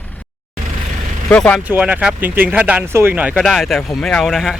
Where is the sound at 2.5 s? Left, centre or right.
Right.